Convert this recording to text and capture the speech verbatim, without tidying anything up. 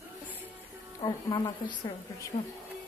O, mama też sobie wróciła.